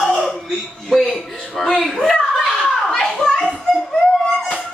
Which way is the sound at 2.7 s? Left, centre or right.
Centre.